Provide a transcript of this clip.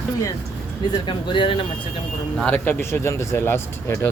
নিজের কাম করি আর না মানুষের কাম করাম। আরেকটা বিষয় জানতে চাই লাস্ট, এটা।